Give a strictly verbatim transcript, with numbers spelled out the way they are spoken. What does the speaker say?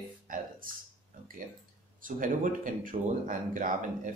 else. Okay, so head over to control and grab an if.